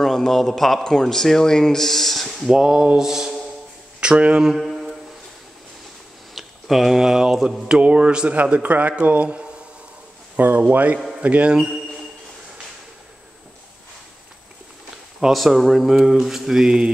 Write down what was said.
On all the popcorn ceilings, walls, trim, all the doors that have the crackle are white again. Also removed the